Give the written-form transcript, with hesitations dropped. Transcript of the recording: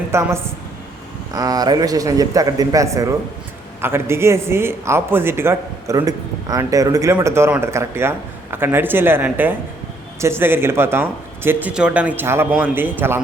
Thomas railway station అని చెప్తే అక్కడ దింపేస్తారు. అక్కడ దిగేసి ఆపోజిట్గా 2 కిలోమీటర్ దూరం ఉంటుంది కరెక్ట్గా. అక్కడ నడిచి వెళ్ళారంటే చర్చి దగ్గరికి వెళ్ళిపోతాం. చర్చి చూడడానికి చాలా బాగుంది, చాలా.